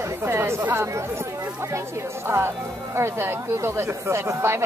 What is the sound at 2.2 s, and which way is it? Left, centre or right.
Speech, right.